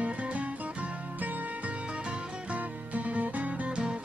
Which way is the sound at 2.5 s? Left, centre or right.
Right.